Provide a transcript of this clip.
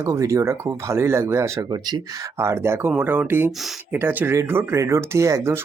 দেখো ভিডিওটা খুব ভালোই লাগবে আশা করছি। আর দেখো মোটামুটি এটা হচ্ছে red road, red road থেকে একদম।